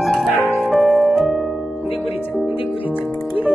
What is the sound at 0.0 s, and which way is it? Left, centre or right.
Music, centre.